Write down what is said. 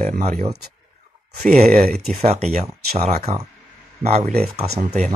ماريوت. فيه اتفاقية شراكة مع ولاية قسنطينة.